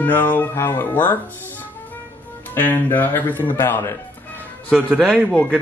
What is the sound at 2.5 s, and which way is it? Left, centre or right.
Speech, left.